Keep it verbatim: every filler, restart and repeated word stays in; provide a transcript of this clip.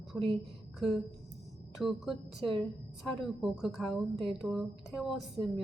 불이 그 두 끝을 사르고 그 가운데도 태웠으며.